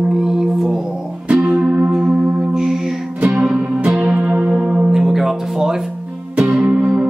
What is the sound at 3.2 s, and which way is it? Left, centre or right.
Music, right.